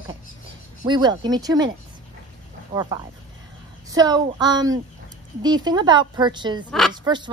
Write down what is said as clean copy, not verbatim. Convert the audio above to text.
Okay, we will. Give me 2 minutes or 5. So the thing about perches is, first of